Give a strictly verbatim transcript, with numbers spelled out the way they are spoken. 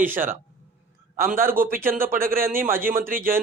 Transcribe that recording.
इशारा. आमदार गोपीचंद पडळकर यांनी माजी मंत्री जयंत.